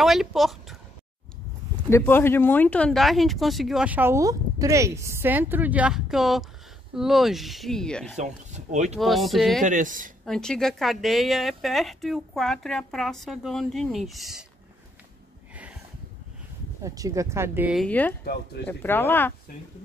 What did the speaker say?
É o heliporto. Depois de muito andar, a gente conseguiu achar o 3, Centro de Arqueologia. E são 8 pontos de interesse. Antiga Cadeia é perto e o 4 é a Praça Dom Dinis. Antiga Cadeia é pra lá.